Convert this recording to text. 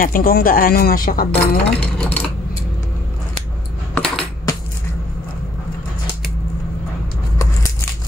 Natin kung gaano nga siya kabango.